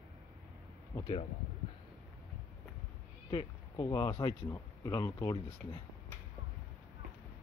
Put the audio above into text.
お寺がある。で、ここが朝市の裏の通りですね。